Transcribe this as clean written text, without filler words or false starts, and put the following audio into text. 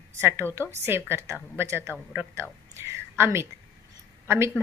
साठवतो, save करता हूँ, बचाता हूँ, रखता हूँ. अमित. अमित.